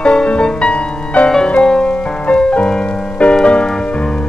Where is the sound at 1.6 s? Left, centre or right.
Centre.